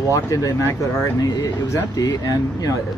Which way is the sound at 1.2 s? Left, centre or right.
Left.